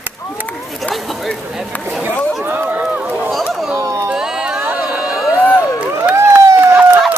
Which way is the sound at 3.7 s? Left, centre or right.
Right.